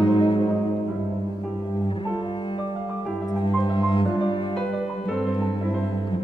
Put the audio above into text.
(no speech)